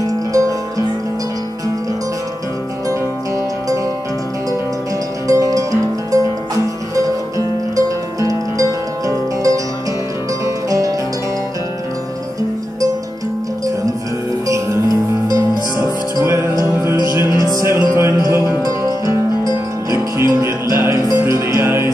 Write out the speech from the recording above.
Conversion software version 7.0, looking at life through the eyes.